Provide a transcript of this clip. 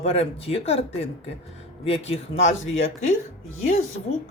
Беремо ті картинки, в назві яких є звук.